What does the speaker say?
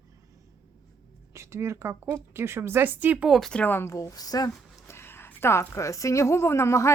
Четвірка кубків, щоб застій по обстрілам був. Все. Так, Синєгубов намагається.